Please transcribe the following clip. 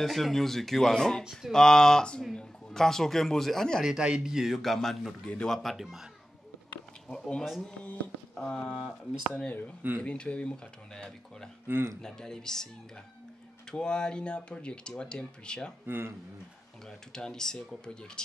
Ese music wano. Ah, kansooke mbuuze, ani aleeta idea eyo gamba nti no tugende wa Paddyman? Omanyi, Mr Nero, ebintu ebimu Katonda yabikola, naddala ebisinga. Twalina project ewa Temperature nga tutandiseeko project.